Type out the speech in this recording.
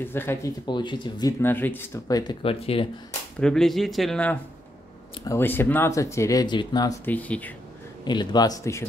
Захотите получить вид на жительство по этой квартире, приблизительно 18-19 тысяч или 20 тысяч.